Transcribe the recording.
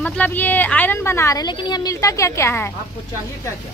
मतलब ये आयरन बना रहे हैं, लेकिन यहाँ मिलता क्या क्या है? आपको चाहिए क्या क्या?